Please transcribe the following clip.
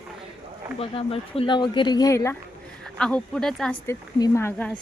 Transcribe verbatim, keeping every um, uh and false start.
बघा मग फुलं वगैरे घ्यायला. अहो पुढंच असते, मी मागं.